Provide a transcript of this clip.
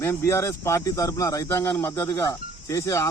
మేము BRS party తరఫున రైతాంగానికి మద్దతుగా చేసే.